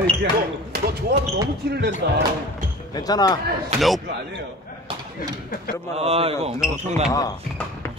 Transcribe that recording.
너 좋아도 너무 티를 낸다. 괜찮아. 그거 아니에요. 아, 이거 엄청난데.